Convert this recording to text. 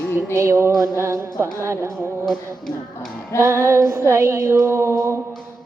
Ngayon ang panahon na para sa'yo.